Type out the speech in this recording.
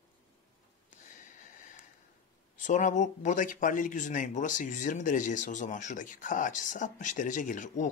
Sonra buradaki paralellik yüzünden burası 120 derece ise o zaman şuradaki K açısı 60 derece gelir. U.